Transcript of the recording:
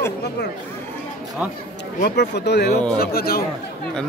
वहाँ पर फोटो ले लो, सबका जाओ। Kan.